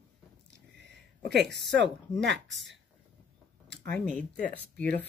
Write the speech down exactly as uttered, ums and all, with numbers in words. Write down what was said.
Okay, so next I made this beautiful.